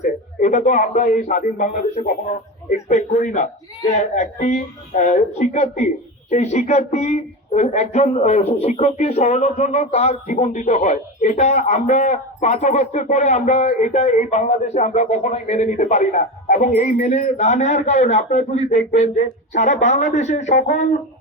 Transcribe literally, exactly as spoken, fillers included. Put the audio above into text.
এটা তো আমরা এই স্বাধীন বাংলাদেশে কখনো এক্সপেক্ট করি না যে একটি আহ, শিক্ষার্থী, সেই শিক্ষার্থী একজন আহ, শিক্ষককে সরানোর জন্য তার জীবন দিতে হয়। এটা আমরা পাঁচ অগস্টের পরে আমরা এটা এই বাংলাদেশে আমরা কখনোই মেনে নিতে পারি না। এবং এই মেনে না নেওয়ার কারণে আপনারা যদি দেখবেন যে সারা বাংলাদেশের সকল।